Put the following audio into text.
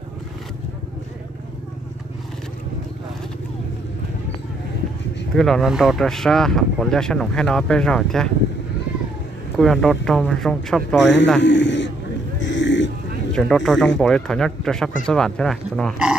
Cứ là nó đâu ra xa học của lẽ sẽ nông hay nó bây giờ thế. Cứ là đâu trong trong chấp rồi thế này. Chuyển đâu trong bộ thằng nhất cho sắp phân số bản thế này tụi nó.